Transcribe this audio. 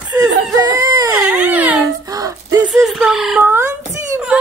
What is this? This is the Monty.